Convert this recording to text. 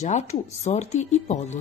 Proizvođaču, sorti i podlozi.